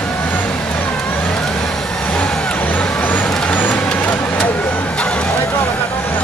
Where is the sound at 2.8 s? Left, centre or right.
Left.